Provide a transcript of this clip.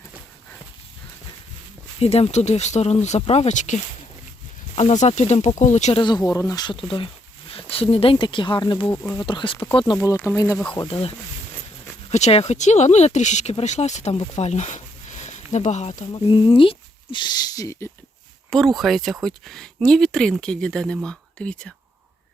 Йдемо туди в сторону заправочки, а назад підемо по колу через гору нашу туди. Сьогодні день такий гарний був, трохи спекотно було, то ми й не виходили. Хоча я хотіла, ну я трішечки пройшлася там буквально. Небагато. Ні, порухається хоч, ні вітринки ніде нема. Дивіться.